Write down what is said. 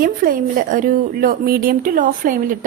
ഫ്ലെയിമിൽ ഒരു medium to law ഫ്ലെയിമിലിട്ട്.